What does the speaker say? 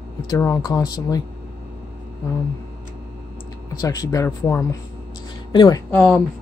if they're on constantly. It's actually better for them. Anyway,